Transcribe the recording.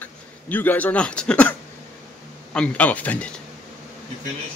You guys are not. I'm offended. You finished?